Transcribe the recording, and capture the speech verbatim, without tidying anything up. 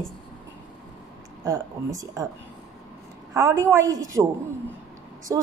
二，我们写二。好，另外一组。是不